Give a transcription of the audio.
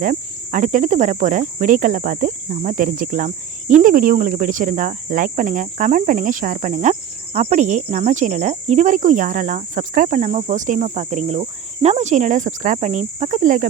அடுத்தடுத்து வரப்போகிற விடைகளை பார்த்து நாம் தெரிஞ்சுக்கலாம். இந்த வீடியோ உங்களுக்கு பிடிச்சிருந்தா லைக் பண்ணுங்கள், கமெண்ட் பண்ணுங்கள், ஷேர் பண்ணுங்கள். அப்படியே நம்ம சேனலை இது வரைக்கும் யாரெல்லாம் சப்ஸ்கிரைப் பண்ணாமல் ஃபர்ஸ்ட் டைமாக பார்க்குறீங்களோ நம்ம சேனலை சப்ஸ்கிரைப் பண்ணி பக்கத்தில் இருக்க